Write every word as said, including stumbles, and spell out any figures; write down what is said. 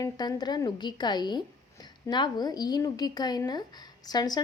ಅಂತಂದ್ರೆ ನುಗ್ಗಿಕಾಯಿ. ನಾವು ಈ ನುಗ್ಗಿಕಾಯಿನ ಸಣ್ಣ ಸಣ್ಣ.